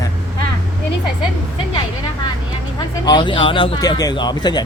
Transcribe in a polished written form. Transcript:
ค่ะอันนี้ใส่เส้นใหญ่ด้วยนะคะอันนี้มีทั้งเส้นใหญ่ อ๋ออ๋อโอเคโอเคอ๋อมีเส้นใหญ่